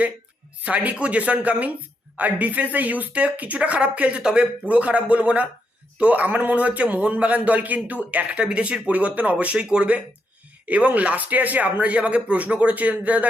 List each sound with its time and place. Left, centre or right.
0.6 s speech: right
8.4 s speech: centre
10.7 s speech: right